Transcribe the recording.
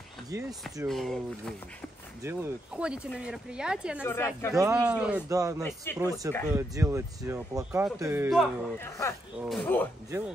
Есть, делают. Ходите на мероприятия, на всякие? Да, нас просят делать плакаты, делаем.